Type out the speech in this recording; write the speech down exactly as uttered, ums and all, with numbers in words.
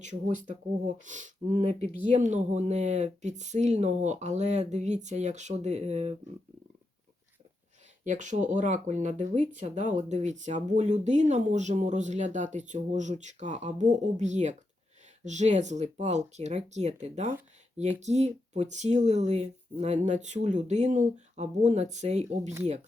Чогось такого непід'ємного, непідсильного, але дивіться, якщо ди- е, якщо оракульна дивиться, да, от дивіться, або людина, можемо розглядати цього жучка, або об'єкт, жезли, палки, ракети, да, які поцілили на, на цю людину або на цей об'єкт.